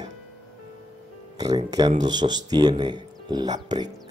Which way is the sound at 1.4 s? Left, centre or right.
Centre.